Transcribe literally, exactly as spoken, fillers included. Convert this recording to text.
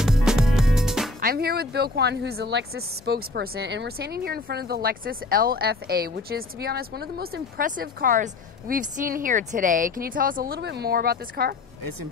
I'm here with Bill Kwan, who's the Lexus spokesperson, and we're standing here in front of the Lexus L F A, which is, to be honest, one of the most impressive cars we've seen here today. Can you tell us a little bit more about this car? It's